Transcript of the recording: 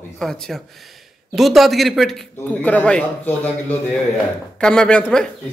अच्छा, दूध दांत की रिपीट कुकर भाई? 14 किलो दे यार। कम है ब्यांत में?